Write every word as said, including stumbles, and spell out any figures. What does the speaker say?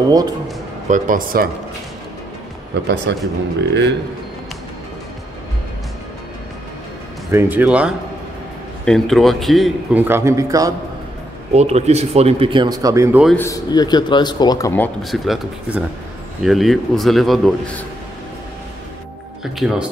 O outro vai passar, vai passar aqui, vamos ver. Vem de lá, entrou aqui com um carro embicado. Outro aqui, se forem pequenos, cabem dois. E aqui atrás coloca moto, bicicleta, o que quiser. E ali os elevadores. Aqui nós